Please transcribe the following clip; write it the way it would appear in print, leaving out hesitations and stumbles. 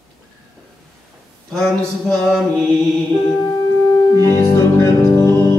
Pan z wami. I z duchem Twoim.